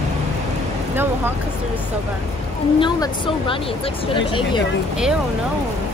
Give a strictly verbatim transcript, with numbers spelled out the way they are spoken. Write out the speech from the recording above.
No, hot custard is so good. No, that's so runny. It's like straight up egg yolk. Ew, no.